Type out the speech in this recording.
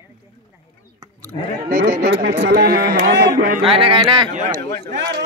नहीं, नहीं, नहीं। खेला है, हवा में गेंद। काय ना, काय ना।